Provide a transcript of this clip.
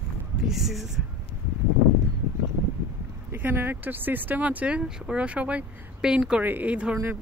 This is, এখানে একটা system আছে, ওরা সবাই পেইন্ট করে এই ধরনের।